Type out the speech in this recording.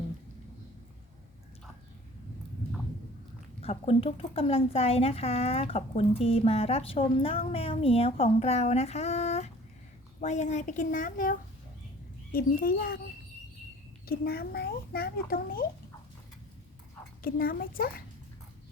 ขอบคุณทุกๆกำลังใจนะคะ ขอบคุณที่มารับชมน้องแมวเหมียวของเรานะคะ ว่ายังไงไปกินน้ำเร็ว อิ่มหรือยัง กินน้ำไหม น้ำอยู่ตรงนี้ กินน้ำไหมจ๊ะ